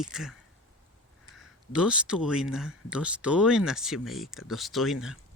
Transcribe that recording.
Достойна, достойна сімейка, достойна.